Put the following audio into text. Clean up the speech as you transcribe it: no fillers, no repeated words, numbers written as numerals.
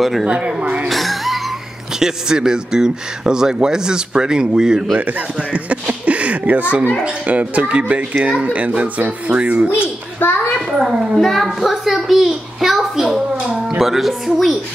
Butter. Butter, Martin. Yes, it is, dude. I was like, why is this spreading weird? But I got some turkey bacon and then some fruit. Sweet. Butter not supposed to be healthy. Butter's sweet.